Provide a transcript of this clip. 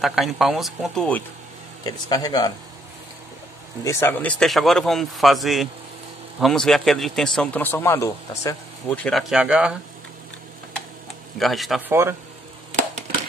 Tá caindo para 11.8, que é descarregado. Nesse teste agora vamos ver a queda de tensão do transformador, tá certo? Vou tirar aqui a garra. A garra está fora.